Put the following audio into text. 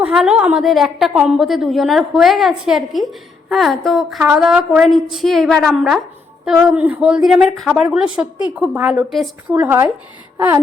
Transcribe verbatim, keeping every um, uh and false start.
ভালো, আমাদের একটা কম্বোতে দুজনের হয়ে গেছে আর কি। হ্যাঁ, তো খাওয়া দাওয়া করে নিচ্ছি এইবার আমরা। তো হলদিরামের খাবারগুলো সত্যিই খুব ভালো, টেস্টফুল হয়। হ্যাঁ।